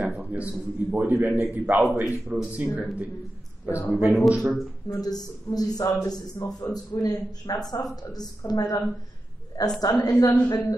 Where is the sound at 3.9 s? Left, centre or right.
Right.